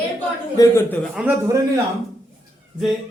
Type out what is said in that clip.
বের করতে হবে। আমরা ধরে নিলাম যে।